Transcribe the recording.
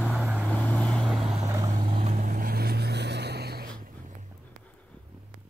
(no speech)